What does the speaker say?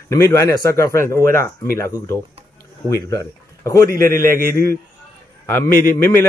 နမ့ၢ်ဒွးန့ၣ် circumference အိၣ်ဝဲဒၣ်မံၤလး 6000 ဝ့ၢ်တဖျၢၣ်န့ၣ် အဃိဒ်လဲၣ်ဒ်လဲၣ်ဂ့ၤဒုး မ့မ့ၢ်လၢ